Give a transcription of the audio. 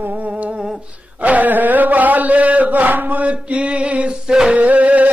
अहवाले गम की से।